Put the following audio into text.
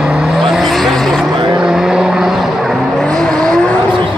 Πατημένος πάει.